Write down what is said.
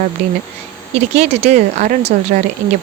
அப்படின்னு. இது கேட்டுட்டு அருண் சொல்கிறாரு, இங்கே.